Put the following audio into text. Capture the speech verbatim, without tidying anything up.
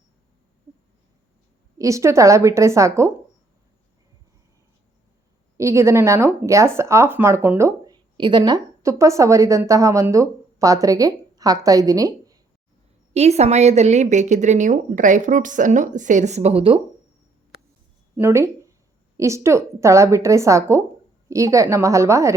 ಇಷ್ಟು ತಳ ಬಿಟ್ಟರೆ ಸಾಕು. ಈಗ ಇದನ್ನು ನಾನು ಗ್ಯಾಸ್ ಆಫ್ ಮಾಡಿಕೊಂಡು ಇದನ್ನು ತುಪ್ಪ ಸವರಿದಂತಹ ಒಂದು ಪಾತ್ರೆಗೆ ಹಾಕ್ತಾಯಿದ್ದೀನಿ. ಈ ಸಮಯದಲ್ಲಿ ಬೇಕಿದ್ದರೆ ನೀವು ಡ್ರೈ ಫ್ರೂಟ್ಸನ್ನು ಸೇರಿಸಬಹುದು. ನೋಡಿ, ಇಷ್ಟು ತಳ ಬಿಟ್ಟರೆ ಸಾಕು. ಈಗ ನಮ್ಮ ಹಲ್ವಾ.